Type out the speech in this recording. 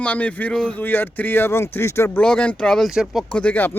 আমি Firoz, we are three এবং three star blog and ট্রাভেলসের পক্ষ থেকে।